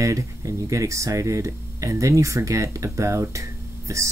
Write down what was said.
And you get excited, and then you forget about the